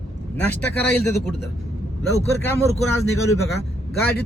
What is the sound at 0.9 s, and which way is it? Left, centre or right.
Speech, centre.